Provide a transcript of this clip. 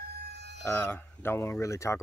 Don't want to really talk